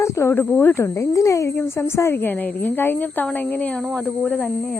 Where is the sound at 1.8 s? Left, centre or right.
Left.